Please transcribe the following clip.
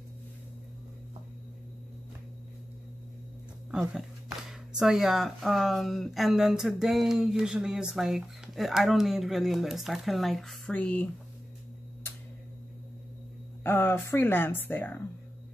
Okay. So yeah, and then today usually is like, I don't need really a list. I can like freelance there.